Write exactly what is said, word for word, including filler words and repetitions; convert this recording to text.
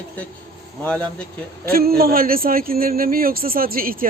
Tek tek mahallemdeki ev eve Tüm mahalle sakinlerine mi yoksa sadece ihtiyaç?